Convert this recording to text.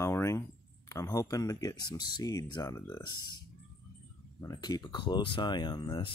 Flowering. I'm hoping to get some seeds out of this. I'm going to keep a close eye on this.